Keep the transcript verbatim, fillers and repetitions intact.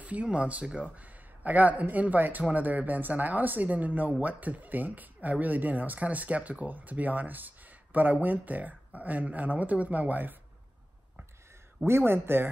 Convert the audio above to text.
Few months ago, I got an invite to one of their events, and I honestly didn't know what to think. I really didn't. I was kind of skeptical, to be honest. But I went there, and, and I went there with my wife. We went there.